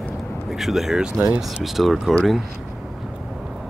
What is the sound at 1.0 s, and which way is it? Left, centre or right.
Speech, centre.